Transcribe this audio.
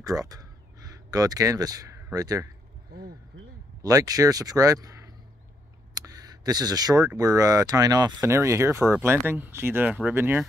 Drop. God's canvas right there. Oh, really? Like, share, subscribe. This is a short. We're tying off an area here for our planting. See the ribbon here?